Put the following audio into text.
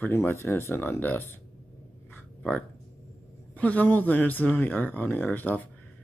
Pretty much innocent on this part. Plus, I'm also innocent on the other stuff.